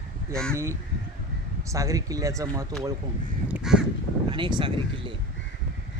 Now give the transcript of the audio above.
यांनी सागरी किल्ल्याचं महत्त्व ओळखून अनेक सागरी किल्ले.